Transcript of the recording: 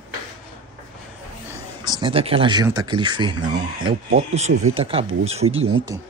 Isso não é daquela janta que ele fez, não. É o pote do sorvete acabou. Isso foi de ontem.